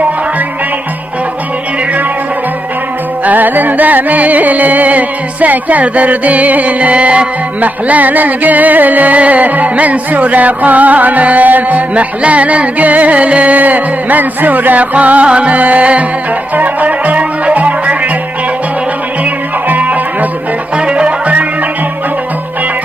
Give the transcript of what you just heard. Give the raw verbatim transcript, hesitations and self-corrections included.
Elinde mili, şekerdir dili, mehlenin gülü Mensure Hanım, mehlenin gülü Mensure Hanım.